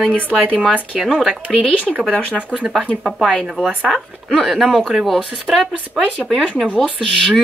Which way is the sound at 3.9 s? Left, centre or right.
Centre.